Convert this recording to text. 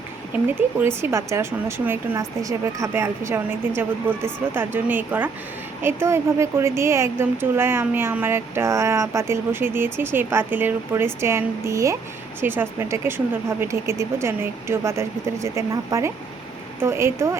এমনিতেই করেছি, বাচ্চারা সন্ধ্যার সময় একটু নাস্তা হিসেবে খাবে, আলফিসা অনেকদিন যাবৎ বলতেছিল, তার জন্য এই করা। এই তো এভাবে করে দিয়ে একদম চুলায় আমি আমার একটা পাতিল বসিয়ে দিয়েছি। সেই পাতিলের উপরে স্ট্যান্ড দিয়ে সেই সসপ্যানটাকে সুন্দরভাবে ঢেকে দিব যেন একটুও বাতাস ভিতরে যেতে না পারে। তো এই তো।